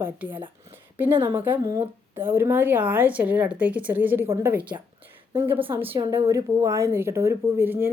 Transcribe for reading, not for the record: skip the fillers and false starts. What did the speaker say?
പറ്റുകയില്ല. പിന്നെ നമുക്ക് ഒരുമാതിരി ആയ ചെടിയുടെ അടുത്തേക്ക് ചെറിയ ചെടി കൊണ്ട് വയ്ക്കാം. നിങ്ങൾക്കിപ്പോൾ സംശയമുണ്ട്, ഒരു പൂവായെന്നിരിക്കട്ടെ, ഒരു പൂ വിരിഞ്ഞതിന്.